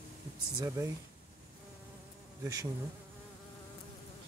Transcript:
Les petites abeilles de chez nous.